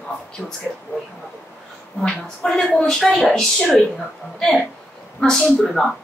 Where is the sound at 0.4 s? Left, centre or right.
Centre.